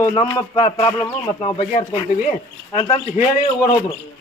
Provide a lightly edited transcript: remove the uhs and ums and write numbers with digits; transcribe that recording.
ನಮ್ಮ ಪ್ರಾಬ್ಲಮ್ಮು ಮತ್ತು ನಾವು ಬಗೆಹರಿಸ್ಕೊಂತೀವಿ ಅಂತಂತ ಹೇಳಿ ಓಡ್ ಹೋದ್ರು.